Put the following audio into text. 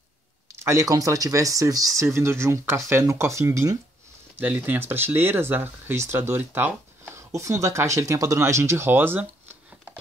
Ali é como se ela estivesse servindo de um café no Coffee Bean. Dali tem as prateleiras, a registradora e tal. O fundo da caixa ele tem a padronagem de rosa.